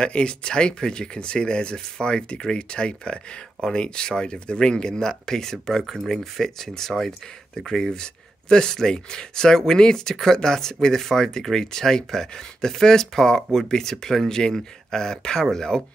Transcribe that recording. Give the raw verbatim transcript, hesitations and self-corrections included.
Is tapered. You can see there's a five degree taper on each side of the ring, and that piece of broken ring fits inside the grooves thusly. So we need to cut that with a five degree taper. The first part would be to plunge in uh, parallel.